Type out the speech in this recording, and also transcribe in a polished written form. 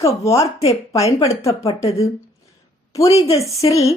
வார்த்தை பயன்படுத்தப்பட்டது. புனித சிரில்.